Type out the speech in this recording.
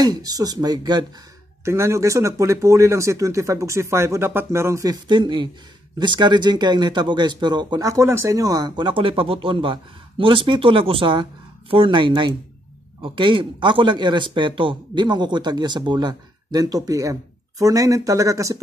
Ay, sus, my God. Tingnan nyo guys, so nagpuli-puli lang si 25 ug si 5. O dapat merong 15 eh. Discouraging kaya ang nahitabo guys. Pero kung ako lang sa inyo ha, kung ako lang pabuton ba, mo respeto lang ko sa 499. Okay? Ako lang irespeto. Di man ko tagya sa bola. Then 2 PM. 499 talaga kasi.